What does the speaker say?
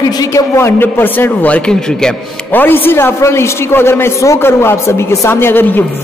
Trick है वो 100% working trick है। और इसी रेफरल हिस्ट्री को अगर मैं शो करूं आप सभी के सामने, अगर ये